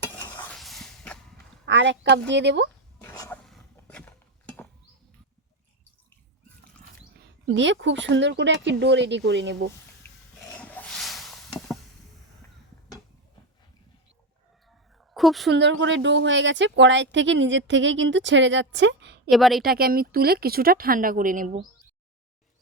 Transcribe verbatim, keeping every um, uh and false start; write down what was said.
আর এক কাপ দিয়ে দেব। দিয়ে খুব সুন্দর করে একটি do ready করে নেব। খুব সুন্দর করে ডো হয়ে গেছে, কড়াইয়ের থেকে নিজের থেকেই কিন্তু ছেড়ে যাচ্ছে। এবার এটাকে আমি তুলে কিছুটা ঠান্ডা করে নেব।